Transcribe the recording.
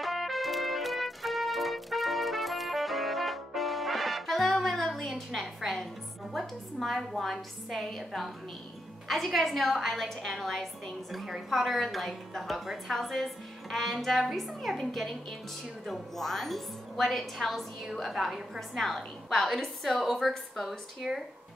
Hello, my lovely internet friends. What does my wand say about me? As you guys know, I like to analyze things in Harry Potter, like the Hogwarts houses, and recently I've been getting into the wands, what it tells you about your personality. Wow, it is so overexposed here.